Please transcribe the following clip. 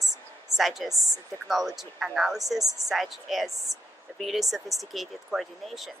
Such as technology analysis, such as really sophisticated coordination.